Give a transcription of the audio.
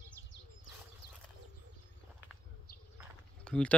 그럼 일단.